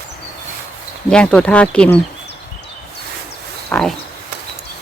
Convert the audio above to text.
แย่งตัวท่ากิน ไป